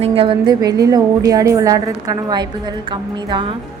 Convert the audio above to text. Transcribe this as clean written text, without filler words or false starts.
நீங்கள் வந்து வெளியில் ஓடி ஆடி விளையாடுறதுக்கான வாய்ப்புகள் கம்மி தான்.